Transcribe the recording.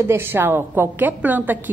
Deixar, ó, qualquer planta aqui.